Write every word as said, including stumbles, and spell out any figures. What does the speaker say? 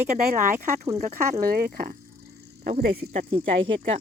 ก็ได้หลายขาดทุนก็ขาดเลยค่ะ ถ้าผู้ใดสิตัดสินใจเฮ็ดก็